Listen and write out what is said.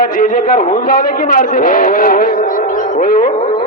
जे जे कर होऊन जाऊ दे की मारते. होय होय होय होय हो.